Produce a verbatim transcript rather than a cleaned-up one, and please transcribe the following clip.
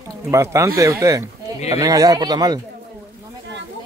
Bastante usted. También allá se porta mal.